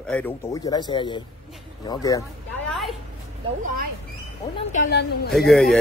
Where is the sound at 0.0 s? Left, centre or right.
Centre.